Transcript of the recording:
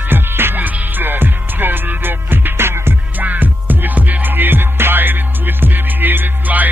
I swish, cut it up and fill it with weed. Twist it, hit it, light it, twist it, hit it, light.